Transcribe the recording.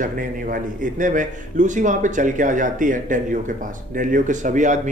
जगने नहीं वाली। इतने में लूसी वहां पे चल के आ जाती है डेलियो के पास। डेलियो के सभी आदमी।